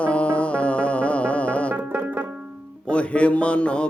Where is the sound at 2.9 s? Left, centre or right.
Left.